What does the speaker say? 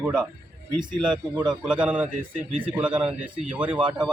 కూడా బీసీలకు కూడా కులగణన చేసి, బీసీ కులగణన చేసి ఎవరి వాటా.